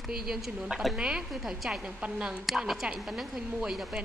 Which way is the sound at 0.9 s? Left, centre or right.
Centre.